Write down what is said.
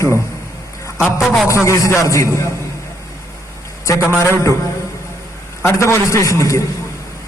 അപ്പൊ POCSO case charge ചെയ്തു. ചെക്കന്മാരെ വിട്ടു. അടുത്ത പോലീസ് സ്റ്റേഷനിലേക്ക്.